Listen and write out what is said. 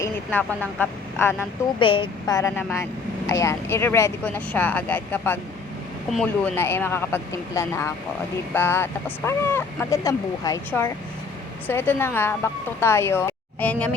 Init na ako ng tubig para naman, ayan, i-ready ko na siya agad kapag kumulo na, eh makakapagtimpla na ako, 'di ba? Tapos para magandang buhay, char. So ito na nga, back to tayo. Ayan nga, may